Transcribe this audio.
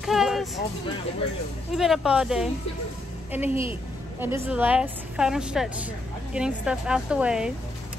Because we've been up all day in the heat, and this is the last final stretch, getting stuff out the way.